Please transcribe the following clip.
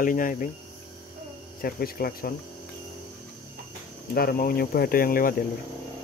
Kalinya ini servis klakson. Ntar mau nyoba ada yang lewat ya lur.